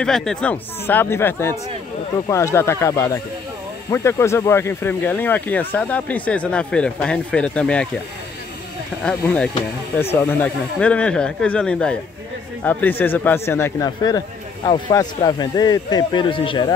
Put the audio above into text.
Vertentes, não, sábado em Vertentes. Eu tô com as datas acabadas aqui. Muita coisa boa aqui em Frei Miguelinho, a criançada, a princesa na feira, fazendo feira também aqui, ó. A bonequinha, o pessoal andando aqui na feira mesmo, já, coisa linda aí, ó. A princesa passeando aqui na feira, alface para vender, temperos em geral.